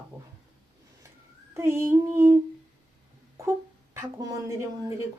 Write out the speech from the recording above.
তো এই নিয়ে খুব ঠাকুর মন্দিরে মন্দিরে।